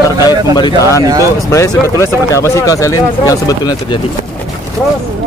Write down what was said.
Terkait pemberitaan itu sebenarnya sebetulnya seperti apa sih Kak Selin yang sebetulnya terjadi?